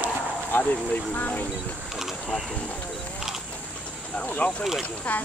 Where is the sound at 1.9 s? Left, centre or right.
Centre.